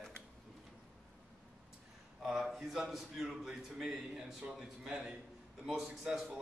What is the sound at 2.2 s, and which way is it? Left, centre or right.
Speech, centre.